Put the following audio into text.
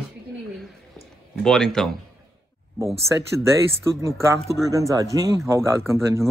Bora então. Bom, 7h10, tudo no carro, tudo organizadinho. Ó o gado cantando de novo.